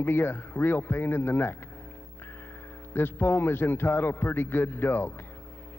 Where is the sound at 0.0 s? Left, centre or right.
Left.